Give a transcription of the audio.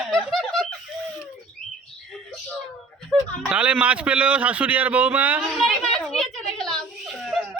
তাহলে মাছ পেলো শাশুড়ি আর বৌমা। চলে গেলাম।